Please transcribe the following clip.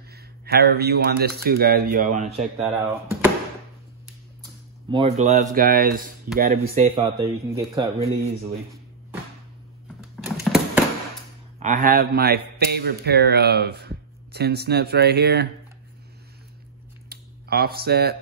Have a review on this too, guys, if y'all want to check that out. More gloves, guys. You got to be safe out there. You can get cut really easily. I have my favorite pair of tin snips right here. Offset.